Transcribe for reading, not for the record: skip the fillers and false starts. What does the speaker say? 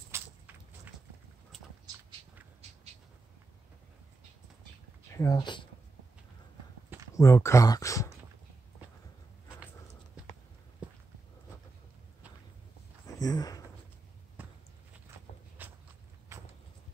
Hess, Wilcox. Yeah.